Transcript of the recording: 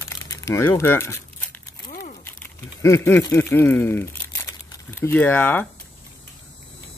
Ayohí. Yeah.